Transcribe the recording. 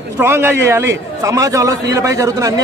Strong గా చేయాలి. సమాజంలో స్త్రీలపై జరుగుతున్న అన్ని.